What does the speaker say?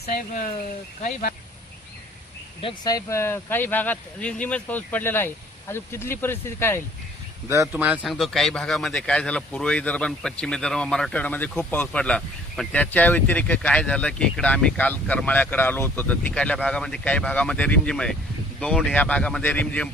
साहेब, काही भाग डग साहेब, काही भागात रिमझिमच पाऊस पडलेला आहे. अजून तिथली परिस्थिती काय आहे? जर तुम्हाला सांगतो, काही भागामध्ये काय झालं, पूर्व विदर्भ आणि पश्चिम विदर्भ, मराठवाड्यामध्ये खूप पाऊस पडला. पण त्याच्या व्यतिरिक्त काय झालं की इकडं आम्ही काल करमाळ्याकडे आलो होतो, तर तिकडल्या भागामध्ये काही भागामध्ये रिमझिम आहे. दौंड ह्या भागामध्ये रिमझिम.